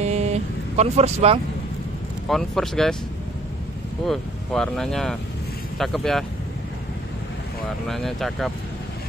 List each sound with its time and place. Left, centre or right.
0.0 s vehicle: right
2.2 s speech: centre
4.0 s speech: centre
7.9 s speech: centre